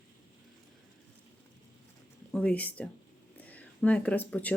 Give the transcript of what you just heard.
листя. Вона якраз почала.